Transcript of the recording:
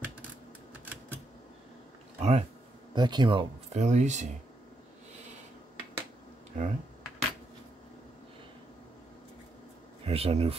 All right, that came out fairly easy. All right. Here's our new